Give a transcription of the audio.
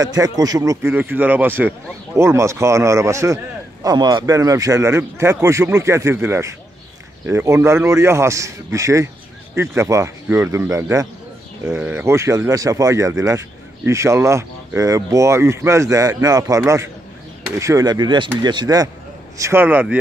Tek koşumluk bir öküz arabası olmaz, Kaan'ı arabası. Ama benim hemşerilerim tek koşumluk getirdiler. Onların oraya has bir şey. İlk defa gördüm ben de. Hoş geldiler, sefa geldiler. İnşallah boğa ürkmez de ne yaparlar? Şöyle bir resmi geçide çıkarlar diye.